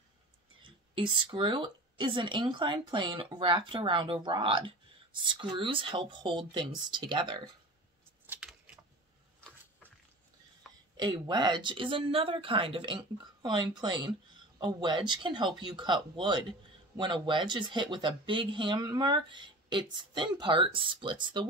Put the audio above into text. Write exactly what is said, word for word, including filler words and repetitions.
A screw is an inclined plane wrapped around a rod. Screws help hold things together. A wedge is another kind of inclined plane. A wedge can help you cut wood. When a wedge is hit with a big hammer, its thin part splits the